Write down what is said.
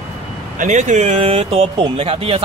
อันนี้ก็คือตัวปุ่มนะครับที่จะ